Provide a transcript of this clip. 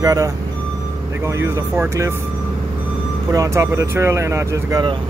They're gonna use the forklift, put it on top of the trailer, and I just gotta